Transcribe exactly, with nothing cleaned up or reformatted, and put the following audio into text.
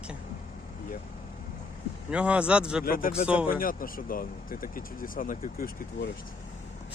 Є. У нього зад вже Для тебе це пробуксовує. Понятно, що да. Ну, ти такі чудеса на кукушки твориш.